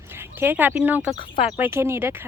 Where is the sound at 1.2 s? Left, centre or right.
Centre.